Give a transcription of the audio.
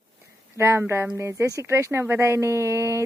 રામ રામ ને જય શ્રી કૃષ્ણ બધાયને.